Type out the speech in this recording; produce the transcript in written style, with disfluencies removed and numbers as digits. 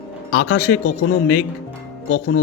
আকাশে কখনো মেঘ, কখনো।